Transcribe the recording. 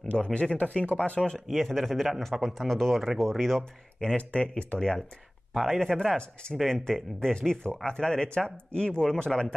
2605 pasos y etcétera, etcétera. Nos va contando todo el recorrido en este historial. Para ir hacia atrás, simplemente deslizo hacia la derecha y volvemos a la ventana.